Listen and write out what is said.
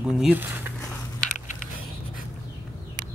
Bonito.